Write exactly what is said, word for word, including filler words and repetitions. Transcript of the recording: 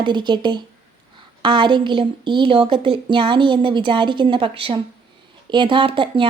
ിരിക്കട്ടെ. ആരെങ്കിലും ഈ ലോകത്തിൽ ജ്ഞാനിയെന്ന് വിചാരിക്കുന്ന പക്ഷം യഥാർത്ഥ.